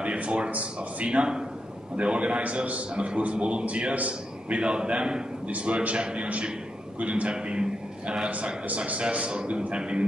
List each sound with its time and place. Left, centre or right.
0.0 s a man's voice: right
5.5 s a man's voice: right
8.6 s a man's voice: right